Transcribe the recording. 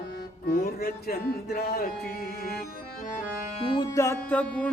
Core चंद्राची उदात गुण.